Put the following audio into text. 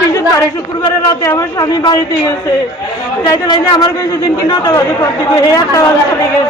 বৃহস্পতিবারে শুক্রবারের রাতে আমার স্বামী বাড়িতে গেছে, যাইতে পারিনি। আমার কাছে দিন কি 9টা বাজে পর দিকে, হে 8টা বাজে চলে গেছে।